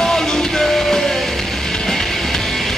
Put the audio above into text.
Lume.